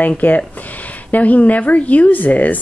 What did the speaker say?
Blanket. Now, he never uses